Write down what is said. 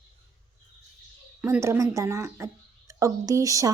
मंत्र म्हणताना अगदी शांत.